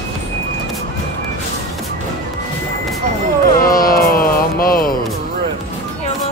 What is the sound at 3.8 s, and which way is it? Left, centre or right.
Music, left.